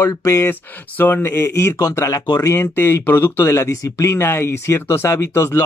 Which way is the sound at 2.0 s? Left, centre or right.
Left.